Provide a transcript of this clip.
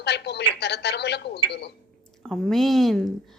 సంకల్పములు తరతరములకు ఉండును. అమేన్.